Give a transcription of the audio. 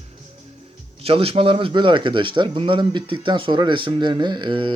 Çalışmalarımız böyle arkadaşlar. Bunların bittikten sonra resimlerini